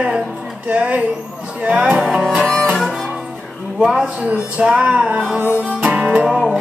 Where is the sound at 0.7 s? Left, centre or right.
Right.